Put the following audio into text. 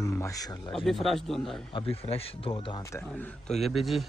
माशाल्लाह। अभी फ्रेश दोंदा है। अभी फ्रेश दो दांत है। तो ये भी जी।